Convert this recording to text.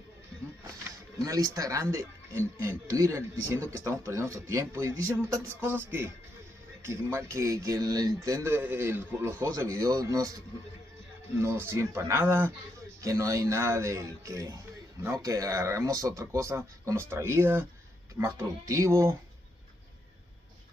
Una lista grande en Twitter diciendo que estamos perdiendo nuestro tiempo y dicen tantas cosas que el Nintendo, los juegos de video no sirven para nada, que no hay nada de que, no, que agarremos otra cosa con nuestra vida, más productivo.